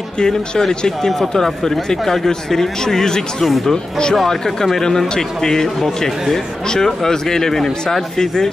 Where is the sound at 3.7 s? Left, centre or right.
Left.